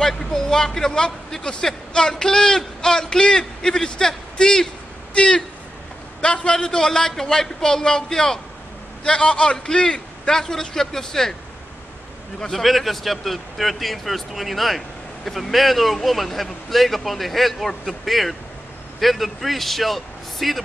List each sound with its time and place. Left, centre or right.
0.0 s a man's voice: centre
12.4 s speech: centre